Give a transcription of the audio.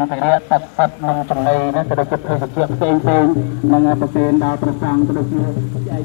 ភារៈទឹកសុទ្ធនំចំណីណា ក៏ដូចជាភេសជ្ជៈផ្សេងផ្សេង និងប្រគេនដល់ព្រះសង្ឃ ក៏ដូចជា។